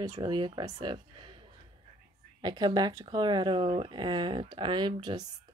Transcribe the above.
Is really aggressive. I come back to Colorado and I'm just